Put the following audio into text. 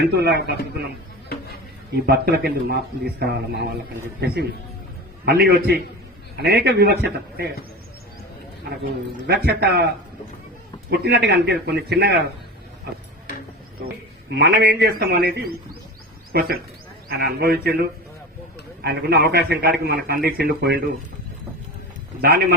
జంతువులాగా బతుకుతున్నాం, ఈ భక్తులకి ఎందుకు మార్పులు తీసుకురావాలి మా వాళ్ళకని చెప్పేసి మళ్ళీ వచ్చి అనేక వివక్షత, అంటే మనకు వివక్షత పుట్టినట్టుగా అనిపించదు, కొన్ని చిన్నగా మనం ఏం చేస్తాం అనేది క్వశ్చన్. ఆయన అనుభవించిండు, ఆయనకున్న అవకాశం కాడికి మనకు అందించిండు, పోయిండు. దాన్ని.